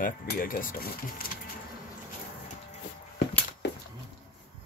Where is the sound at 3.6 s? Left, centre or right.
Left.